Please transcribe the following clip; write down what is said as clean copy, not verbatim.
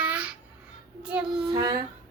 4.